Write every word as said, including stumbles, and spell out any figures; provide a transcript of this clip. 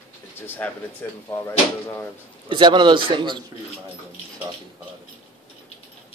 It just happened to tip and fall right into his arms. Is that one of those things? What runs through your mind when you saw he caught it?